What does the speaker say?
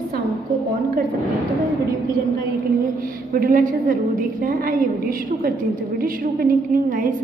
Sound को on कर सकते हैं। तो गाइस वीडियो की जानकारी के लिए वीडियो लास्ट ज़रूर देखना है। आइए वीडियो शुरू करते हैं। तो वीडियो शुरू करने के लिए गाइस।